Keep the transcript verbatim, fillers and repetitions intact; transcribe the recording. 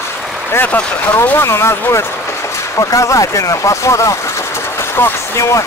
Этот рулон у нас будет показательным. Посмотрим, сколько с него.